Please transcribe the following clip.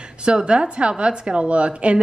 So that's how that's gonna look. And